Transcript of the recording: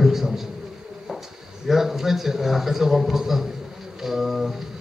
Александрович. Я, знаете, хотел вам просто